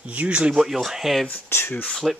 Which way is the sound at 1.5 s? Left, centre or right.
Left.